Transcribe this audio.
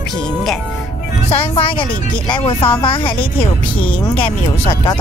片嘅，相關嘅連結呢會放返喺呢條片嘅描述嗰度。